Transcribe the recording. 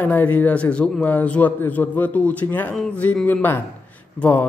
Này thì sử dụng ruột Vertu chính hãng zin nguyên bản, vỏ.